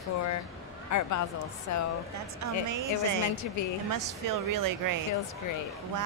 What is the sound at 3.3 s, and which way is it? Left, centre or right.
Speech, left.